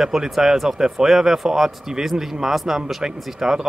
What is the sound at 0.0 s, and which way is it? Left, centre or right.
Speech, centre.